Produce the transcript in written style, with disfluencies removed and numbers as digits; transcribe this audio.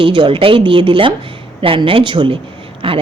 জলটাই দিয়ে দিলাম রান্নায় ঝোলে। আর